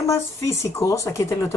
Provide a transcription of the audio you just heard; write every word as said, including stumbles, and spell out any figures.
Físicos, aquí te lo